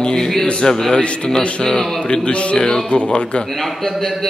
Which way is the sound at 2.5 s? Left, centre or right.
Left.